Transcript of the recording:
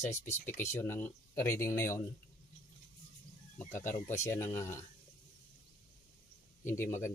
Sa specification ng reading na yon, magkakaroon pa siya ng hindi maganda.